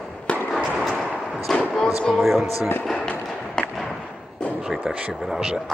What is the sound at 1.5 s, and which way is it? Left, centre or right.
Music, centre.